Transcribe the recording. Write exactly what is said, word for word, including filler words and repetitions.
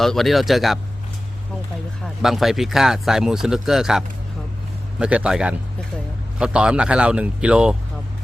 วันนี้เราเจอกับ บั้งไฟพิฆาต บังไฟพิฆาตสายมูสนุกเกอร์ครับ ครับ ไม่เคยต่อยกัน ไม่เคยครับ เขาต่อน้ำหนักให้เราหนึ่งกิโล ครับ